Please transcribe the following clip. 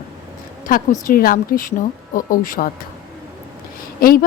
ঠাকুর শ্রী রামকৃষ্ণ ও ঔষধ। এইবার।